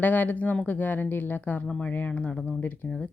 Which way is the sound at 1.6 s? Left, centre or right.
Centre.